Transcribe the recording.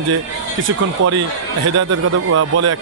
যে কিছুক্ষণ পরই হেদায়েতের কথা বলে।